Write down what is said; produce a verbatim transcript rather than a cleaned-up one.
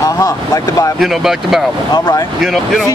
Uh-huh, like the Bible. You know, like the Bible. All right. You know, you know.